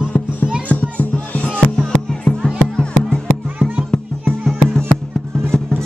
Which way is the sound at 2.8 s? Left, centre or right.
Centre.